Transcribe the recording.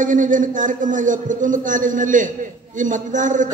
ಇದೇನು ಕಾರ್ಯಕ್ರಮ ಈಗ ಪ್ರತಿಯೊಂದು ಕಾಲೇಜಿನಲ್ಲಿ ಈ ಮತದಾರರ.